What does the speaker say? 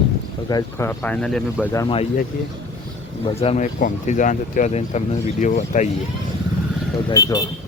તો guys, finally અમે બજારમાં આવી ગયા છીએ. બજારમાં એક કોમથી જવાનું છે, ત્યાં જઈને તમને વિડીયો બતાવીએ. તો ગાઈઝ, જો.